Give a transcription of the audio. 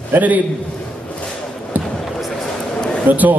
Den är din. Nu tar